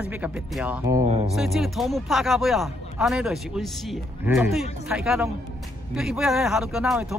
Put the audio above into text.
是欲共灭掉啊。所以这个头目拍到尾啊，按呢就是稳死的，绝对大家拢，佮伊尾仔哈鲁格纳的头。